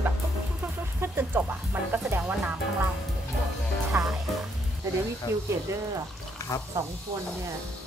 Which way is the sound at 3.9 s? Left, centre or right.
Right.